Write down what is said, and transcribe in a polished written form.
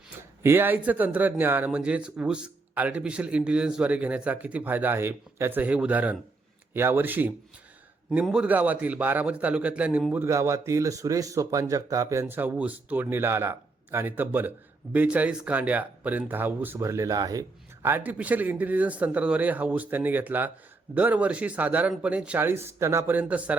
AIचं तंत्रज्ञान म्हणजेच ऊस आर्टिफिशियल इंटेलिजन्सद्वारे घेण्याचा किती फायदा आहे याचं हे उदाहरण. यावर्षी निंबूत गावातील, बारामती तालुक्यातल्या निंबूत गावातील सुरेश सोपान जगताप यांचा ऊस तोडणीला आला आणि तब्बल 42 कांड्यापर्यंत हा ऊस भरलेला आहे. आर्टिफिशियल इंटेलिजन्स तंत्राद्वारे हा ऊस त्यांनी घेतला. दरवर्षी साधारणपणे 40 टनापर्यंत.